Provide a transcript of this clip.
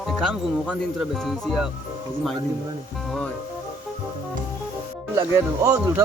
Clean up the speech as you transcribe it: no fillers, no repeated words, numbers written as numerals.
এক কাম করমু, ওখান দিন তোরা বেশি বেশি হগু মারি দিমু। হয়। লাগে তো, ও দুটা।